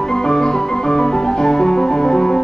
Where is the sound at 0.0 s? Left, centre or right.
Centre.